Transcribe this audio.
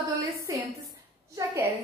Adolescentes já querem.